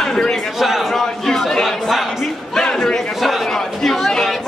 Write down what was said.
Thundering and rolling on, you can't see me. Thundering and rolling on, you can't.